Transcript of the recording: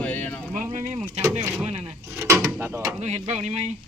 บ่ มันมีหม่องจับแล้ว เห็นบ่นั่นน่ะ ตัดออก มันต้องเฮ็ดเบ้านี่ใหม่